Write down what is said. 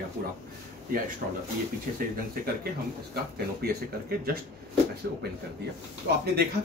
पूरा या स्ट्रॉलर, ये पीछे से इस ढंग से करके हम इसका कैनोपी ऐसे करके जस्ट ऐसे ओपन कर दिया। तो आपने देखा।